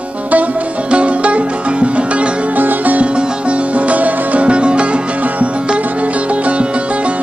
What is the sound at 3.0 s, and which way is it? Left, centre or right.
Music, right.